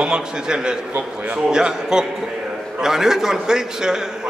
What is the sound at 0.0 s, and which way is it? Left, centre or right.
A man's voice, centre.